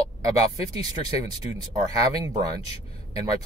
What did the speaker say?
About 50 Strixhaven students are having brunch, and my